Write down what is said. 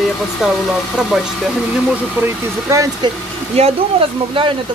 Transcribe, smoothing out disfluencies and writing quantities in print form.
Я поставила, пробачте, не можу перейти з української. Я вдома розмовляю на.